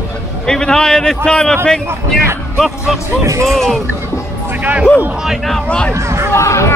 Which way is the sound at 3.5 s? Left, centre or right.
Centre.